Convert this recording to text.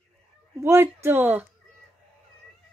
What the?